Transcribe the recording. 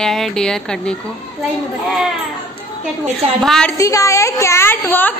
है डेयर करने को। भारती का है कैट वॉक।